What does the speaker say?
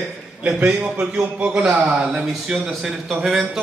Les pedimos porque un poco la misión de hacer estos eventos.